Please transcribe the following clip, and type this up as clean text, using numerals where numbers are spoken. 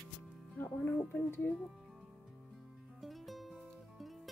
That one open too.